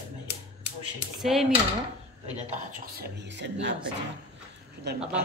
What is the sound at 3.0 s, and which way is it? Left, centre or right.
Speech, right.